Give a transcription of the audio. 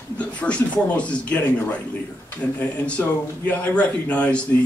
First and foremost is getting the right leader. And so, yeah, I recognize the